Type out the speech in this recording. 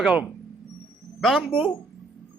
Bakalım. Ben bu.